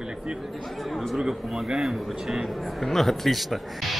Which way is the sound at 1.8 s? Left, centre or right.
Centre.